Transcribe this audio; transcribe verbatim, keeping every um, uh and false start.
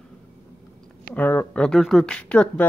Uh, I guess it's stick back.